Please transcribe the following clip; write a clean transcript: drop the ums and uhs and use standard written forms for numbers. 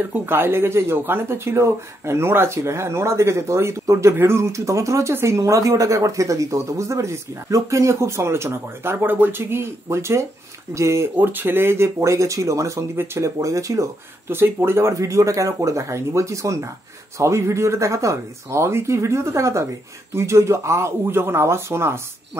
খুব গায়ে লেগেছে যে ওখানে তো ছিল নোড়া ছিল, হ্যাঁ নোড়া দেখেছে তো, ওই তোর যে ভেড়ুর উঁচু তন্ত্র হচ্ছে সেই নোড়া দিয়ে ওটাকে একবার থেতে দিতে হতো, বুঝতে পেরেছিস কিনা? লোককে নিয়ে খুব সমালোচনা করে। তারপরে বলছে কি, বলছে যে ওর ছেলে যে পড়ে গেছিল, মানে সন্দীপের ছেলে পড়ে গেছিল, তো সেই পড়ে যাওয়ার ভিডিওটা কেন করে দেখায়নি? বলছি শোন না, সবই ভিডিওটা দেখাতে হবে, সবই কি ভিডিওতে দেখাতে হবে? তুই যে ওই যে আ উ যখন আওয়াজ শোনাস,